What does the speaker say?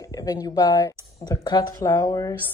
When you buy the cut flowers.